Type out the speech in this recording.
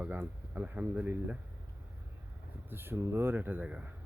বাগান, আলহামদুলিল্লাহ, কত সুন্দর একটা জায়গা।